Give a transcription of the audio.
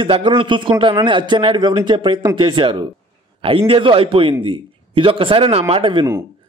దగ్గరుండి చూసుకుంటానని అచ్చెన్నాయుడు వివరించే ప్రయత్నం చేశారు. అయిందేదో అయిపోయింది, ఇదొక్కసారి నా మాట విను.